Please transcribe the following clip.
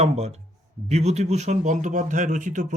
নম্বর, বিভূতিভূষণ বন্দ্যোপাধ্যায় রচিত।